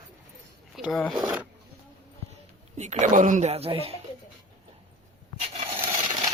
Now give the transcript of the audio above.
तर इकडे भरून द्यायचं आहे.